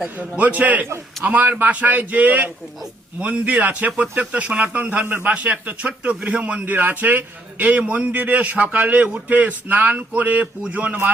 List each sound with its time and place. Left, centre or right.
0.2 s a man's voice: right
6.7 s a man's voice: right